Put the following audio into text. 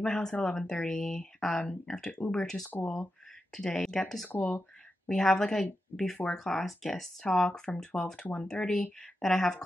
My house at 11:30. I have to Uber to school today. Get to school. We have like a before class guest talk from 12 to 1:30. Then I have